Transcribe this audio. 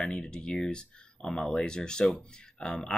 I needed to use on my laser. So I